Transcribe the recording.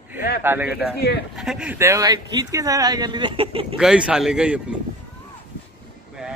साले को देखो भाई खींच के सर I कर ली। गई साले गई अपनी।